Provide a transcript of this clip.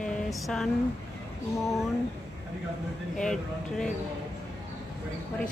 Sun, moon, a tree.